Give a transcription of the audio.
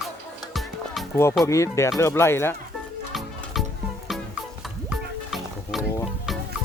กลัวพวกนี้แดดเริ่มไล่แล้ว โอ้โห